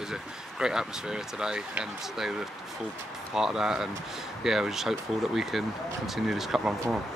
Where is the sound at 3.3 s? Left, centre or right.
Centre.